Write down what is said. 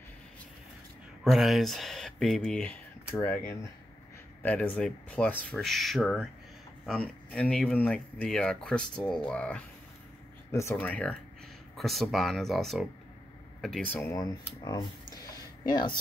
Red Eyes Baby Dragon. That is a plus for sure. And even like the crystal, this one right here, Crystalbond is also a decent one. Yeah,